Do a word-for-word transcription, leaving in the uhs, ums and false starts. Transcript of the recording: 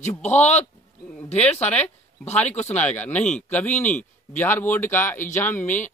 जी बहुत ढेर सारे भारी क्वेश्चन आएगा, नहीं, कभी नहीं। बिहार बोर्ड का एग्जाम में।